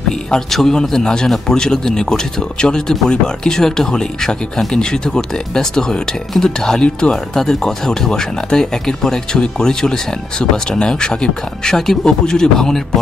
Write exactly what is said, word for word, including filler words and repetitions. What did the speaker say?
আর ছবি বানাতে না জানা পরিচালকদের নিয়ে গঠিত চলচ্চিত্র পরিবার কিছু একটা হলেই শাকিব খানকে নিষিদ্ধ করতে ব্যস্ত হয়ে ওঠে। কিন্তু ঢালিউড তো আর তাদের কথা উঠে বসে না, তাই একের পর এক ছবি করে চলেছেন সুপারস্টার নায়ক শাকিব খান। শাকিব অপু জুটি ভাঙনের পর।